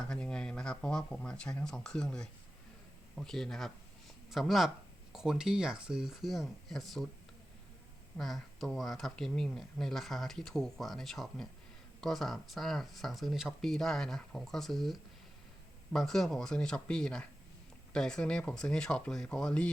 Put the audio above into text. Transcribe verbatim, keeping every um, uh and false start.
กันยังไงนะครับ เพราะว่าผมใช้ทั้งสองเครื่องเลย โอเคนะครับ สำหรับคนที่อยากซื้อเครื่อง ASUS นะตัว TUF Gaming เนี่ยในราคาที่ถูกกว่าในช็อปเนี่ย ก็สามารถสั่งซื้อใน Shopee ได้นะ ผมก็ซื้อ บางเครื่องผมก็ซื้อใน Shopee นะ แต่เครื่องนี้ผมซื้อในช็อปเลยเพราะว่ารีบ